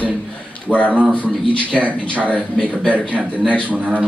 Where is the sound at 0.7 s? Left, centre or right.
Left.